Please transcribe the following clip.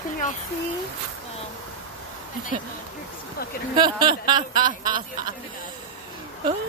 Can y'all see? Well, I might.